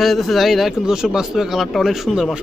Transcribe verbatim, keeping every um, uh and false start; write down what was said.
যাইতেছে জানি না, কিন্তু দর্শক বাস্তবে কালারটা অনেক সুন্দর।